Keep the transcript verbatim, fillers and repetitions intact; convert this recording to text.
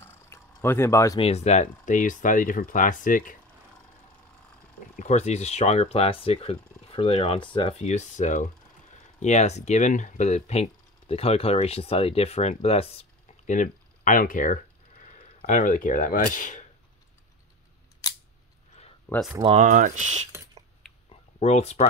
One thing that bothers me is that they use slightly different plastic. Of course, they use a stronger plastic for, for later on stuff use, so yeah, it's a given, but the paint, the color coloration is slightly different, but that's gonna, I don't care. I don't really care that much. Let's launch World Sprite.